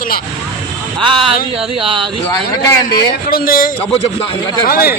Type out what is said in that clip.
అది అది అది ఆయన కట్టాడండి. ఎక్కడుంది? సపోజ్ చెప్తున్నా, ఆయన కట్టాడు.